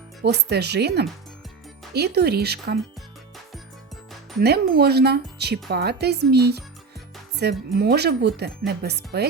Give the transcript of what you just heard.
По стежинам і доріжкам. Не можна чіпати змій. Це може бути небезпечно.